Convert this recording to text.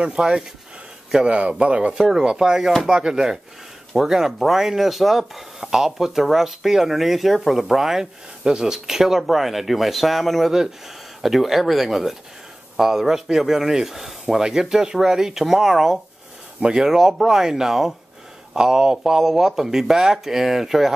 Pike. Got about a third of a 5-gallon bucket there. We're going to brine this up. I'll put the recipe underneath here for the brine. This is killer brine. I do my salmon with it. I do everything with it. The recipe will be underneath. When I get this ready tomorrow, I'm going to get it all brined now. I'll follow up and be back and show you how.